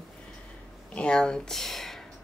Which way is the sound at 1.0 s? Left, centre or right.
Centre.